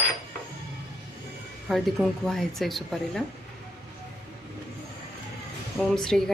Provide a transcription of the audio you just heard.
हळदी कुंकू व्हायचं आहे सुपारीला. ओम श्री.